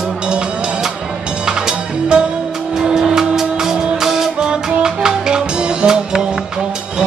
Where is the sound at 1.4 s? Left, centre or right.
Centre.